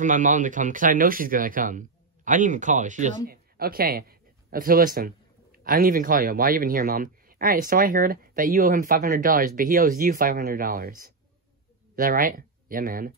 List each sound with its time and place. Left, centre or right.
0.0 s speech: right